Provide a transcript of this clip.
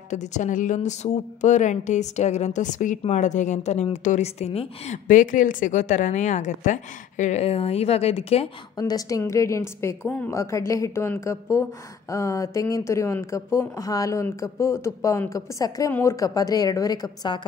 To the channel. ಇಲ್ಲೊಂದು super and tasty ಆಗಿರೋಂಥ sweet ಮಾಡೋದು ಹೇಗೆ ಅಂತ ನಿಮ್ಗೆ ತೋರಿಸ್ತೀನಿ. ಬೇಕ್ರಿಯಲ್ಲಿ ಸಿಗೋ ಥರನೇ ಆಗುತ್ತೆ. ಇವಾಗ ಇದಕ್ಕೆ ಒಂದಷ್ಟು ಇಂಗ್ರೀಡಿಯೆಂಟ್ಸ್ ಬೇಕು. ಕಡಲೆ ಹಿಟ್ಟು 1 ಕಪ್ಪು, ತೆಂಗಿನ ತುರಿ 1 ಕಪ್ಪು, ಹಾಲು 1 ಕಪ್ಪು, ತುಪ್ಪ 1 ಕಪ್ಪು, ಸಕ್ಕರೆ 3 ಕಪ್, ಆದರೆ 2.5 ಕಪ್ ಸಾಕು.